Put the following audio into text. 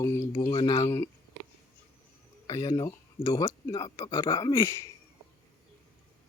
Bunga ng, ayan o, duhat, napakarami.